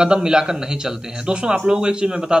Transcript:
कदम मिलाकर नहीं चलते हैं। दोस्तों आप लोगों को एक चीज मैं बता